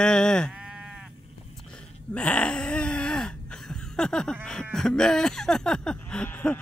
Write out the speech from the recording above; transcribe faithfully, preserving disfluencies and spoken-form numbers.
매. 매.